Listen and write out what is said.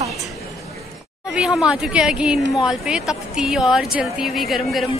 अभी हम आ चुके हैं अगेन मॉल पे, तपती और जलती हुई गरम गरम।